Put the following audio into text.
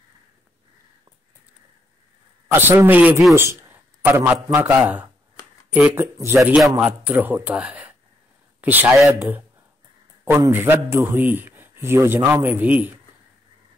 असल में ये भी उस परमात्मा का एक जरिया मात्र होता है कि शायद उन रद्द हुई योजनाओं में भी।